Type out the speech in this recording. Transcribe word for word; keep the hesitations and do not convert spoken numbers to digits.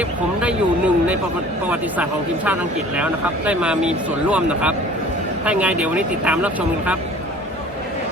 ผมได้อยู่หนึ่งในประวัติศาสตร์ของทีมชาติอังกฤษแล้วนะครับ ได้มามีส่วนร่วมนะครับ ถ้ายังไงเดี๋ยววันนี้ติดตามรับชมกันครับ